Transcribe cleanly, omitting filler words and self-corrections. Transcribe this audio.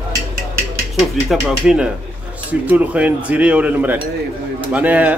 شوف اللي يتبعوا فينا surtout الآخرين الجزيريه ولا المراكز، معناها.